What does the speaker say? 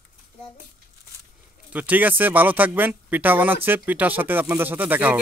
তো ঠিক আছে, ভালো থাকবেন। পিঠা বানাচ্ছে, পিঠার সাথে আপনাদের সাথে দেখা হবে।